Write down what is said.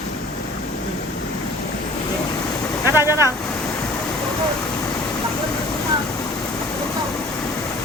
Nata, nata.